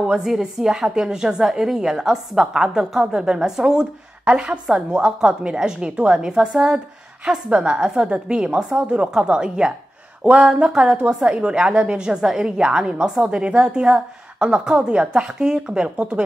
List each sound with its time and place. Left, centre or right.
0.0 s a woman's voice: centre
4.2 s a woman's voice: right